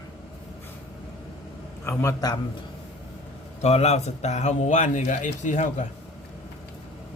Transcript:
เอามาตาม ต่อเล่าสตาร์เฮาเมื่อวานนี่ก็ FC เฮาก็